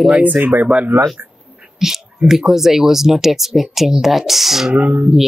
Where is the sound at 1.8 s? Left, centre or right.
Centre.